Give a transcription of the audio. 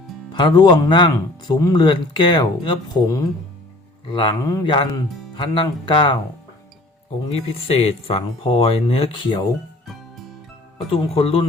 พระร่วงนั่ง สุมเรือนแก้ว เนื้อผง หลังยันพระนั่งเกล้า องค์นี้พิเศษฝังพลอยเนื้อเขียว วัตถุมงคลรุ่น